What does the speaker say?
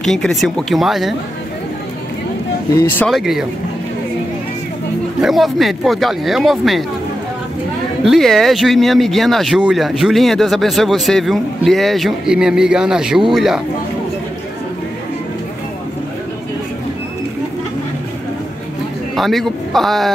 Quem crescer um pouquinho mais, né? E só alegria. É o movimento, Porto Galinha, é o movimento. Liégio e minha amiguinha Ana Júlia. Julinha, Deus abençoe você, viu? Liégio e minha amiga Ana Júlia. Amigo.